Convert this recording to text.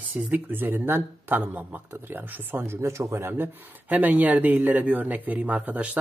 İşsizlik üzerinden tanımlanmaktadır. Yani şu son cümle çok önemli. Hemen yer değillere bir örnek vereyim arkadaşlar.